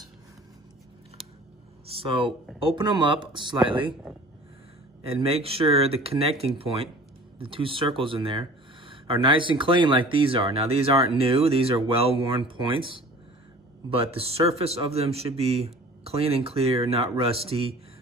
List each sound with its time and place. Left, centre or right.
1.9 s speech: right
5.0 s speech: right